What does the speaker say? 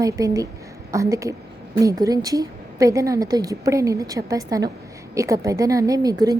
అయిపోయింది. అందుకే మీ గురించి పెదనాన్నతో ఇప్పుడే నేను చెప్పేస్తాను. ఇక పెదనాన్నే మీ గురించి.